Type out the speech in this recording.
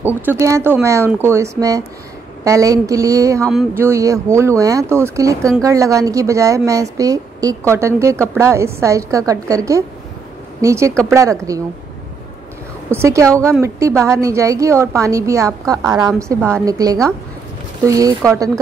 उग चुके हैं। तो मैं उनको इसमें पहले इनके लिए हम जो ये होल हुए हैं तो उसके लिए कंकड़ लगाने की बजाय मैं इस पर एक कॉटन के कपड़ा इस साइज का कट करके नीचे कपड़ा रख रही हूँ। उससे क्या होगा, मिट्टी बाहर नहीं जाएगी और पानी भी आपका आराम से बाहर निकलेगा। तो ये कॉटन का